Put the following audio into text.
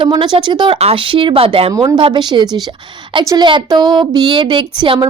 তো মনে হচ্ছে আজকে তোর আশীর্বাদ, এমন ভাবে সেজেছিস। অ্যাকচুয়ালি এত বিয়ে দেখছি, আমার।